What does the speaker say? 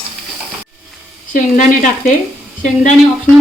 शेंगदाणे टाकते. शेंगदाणे ऑप्शनल.